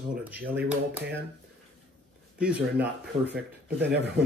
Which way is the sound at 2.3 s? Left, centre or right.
Centre.